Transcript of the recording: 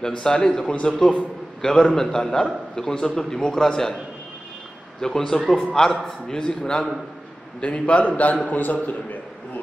ለምሳሌ the concept of government አለ አይደል? The concept of democracy አለ። The concept of art, music ምናምን እንደሚባለው እንደ አንድ concept ነው የሚያየው።